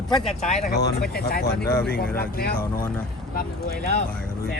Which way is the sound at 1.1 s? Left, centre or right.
Left.